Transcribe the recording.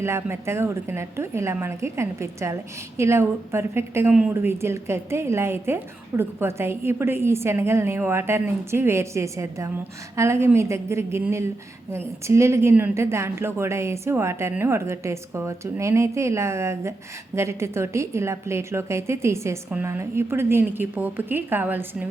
ఇలా మెత్తగా ఉడికినట్టు ఇలా మనకి కనిపించాలి. ఇలా పర్ఫెక్ట్గా 3 విజిల్కి అయితే ఇలా అయితే ఉడికిపోతాయి. ఇప్పుడు ఈ శనగల్ని వాటర్ నుంచి వేరు చేసేద్దాము. అలాగే మీ దగ్గర గిన్నెలు చిల్లులు గిన్నె ఉంటే దాంట్లో కూడా వేసి వాటర్ని వడగట్టేసుకోవచ్చు. నేనైతే ఇలా గరిటెతోటి ఇలా ప్లేట్లోకి అయితే తీసేసుకున్నాను. ఇప్పుడు దీనికి పోపుకి కావాల్సినవి.